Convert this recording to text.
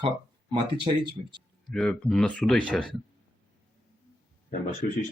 Mati çay içmek. Bununla su da içersin. Ben başka bir şey.